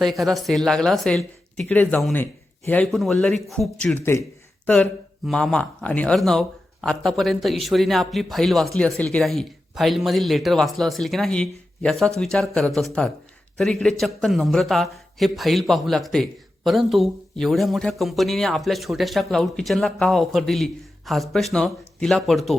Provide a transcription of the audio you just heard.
एखादा सेल लागला असेल तिकडे जाऊ नये. हे ऐकून वल्लरी खूप चिडते. तर मामा आणि अर्णव आतापर्यंत ईश्वरीने आपली फाईल वाचली असेल की नाही, फाईलमधील लेटर वाचलं असेल की नाही याचाच विचार करत असतात. तर इकडे चक्क नम्रता हे फाईल पाहू लागते. परंतु एवढ्या मोठ्या कंपनीने आपल्या छोट्याशा क्लाउड किचनला का ऑफर दिली हाच प्रश्न तिला पडतो.